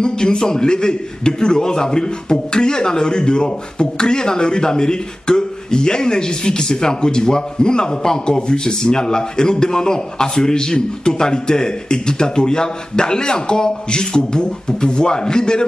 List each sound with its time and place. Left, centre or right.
0.0 s a man's voice: left